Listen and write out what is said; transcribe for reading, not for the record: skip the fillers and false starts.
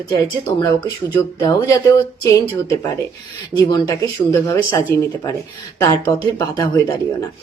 চাইছে, তোমরা ওকে সুযোগ দাও যাতে ও চেঞ্জ হতে পারে, জীবনটাকে সুন্দরভাবে সাজিয়ে নিতে পারে। তার পথে বাধা হয়ে দাঁড়িও না।